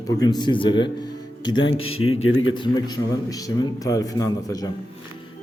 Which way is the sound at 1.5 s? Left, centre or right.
Left.